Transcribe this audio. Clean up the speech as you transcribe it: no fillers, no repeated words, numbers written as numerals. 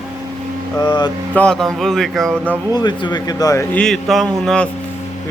Та там велика на вулицю викидає, і там у нас.